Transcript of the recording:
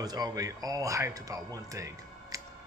Was already all hyped about one thing.